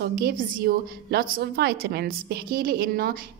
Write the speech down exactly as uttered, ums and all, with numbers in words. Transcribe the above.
Gives you lots of vitamins. بيحكي لي إنه.